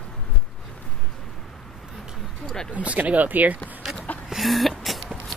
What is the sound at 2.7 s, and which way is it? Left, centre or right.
Speech, right.